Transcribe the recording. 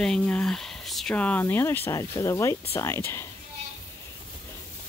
Straw on the other side for the white side.